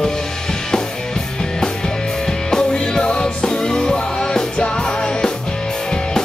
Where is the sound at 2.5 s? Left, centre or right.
Centre.